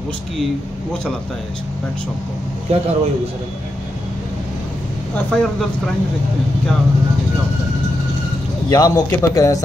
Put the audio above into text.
उसकी वो चलाता है इस पेट शॉप को। क्या कार्रवाई होगी सर? FIR दर्ज कराएंगे, देखते हैं क्या क्या होता है। यहाँ मौके पर।